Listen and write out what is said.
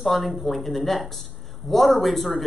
Corresponding point in the next. Water waves are a good